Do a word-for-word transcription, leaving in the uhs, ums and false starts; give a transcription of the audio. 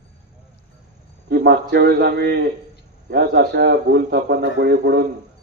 की मागच्या वेळेस आम्ही ह्याच अशा बोलथापांना बळी पडून.